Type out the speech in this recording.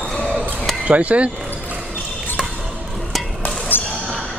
转身。